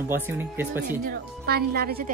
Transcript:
बस्यौँ नि। त्यसपछि पानी लाएर चाहिँ।